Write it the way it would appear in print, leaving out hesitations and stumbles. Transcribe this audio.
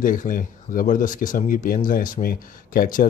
देख लें, ज़बरदस्त किस्म की पेन्स हैं इसमें, कैचर।